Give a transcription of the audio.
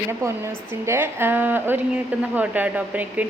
പിന്നെ പൊന്നൂസിന്റെ ഒരുങ്ങി നിൽക്കുന്ന ഫോട്ടോ കേട്ടോ. ഒപ്പനയ്ക്ക്.